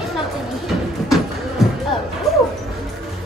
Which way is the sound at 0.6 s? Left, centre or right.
Centre.